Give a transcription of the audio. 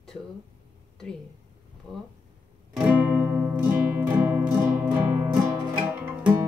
2, 3, 4.